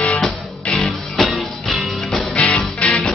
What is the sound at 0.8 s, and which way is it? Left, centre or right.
Music, centre.